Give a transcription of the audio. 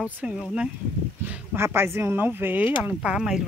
O senhor, né? O rapazinho não veio a limpar, mas ele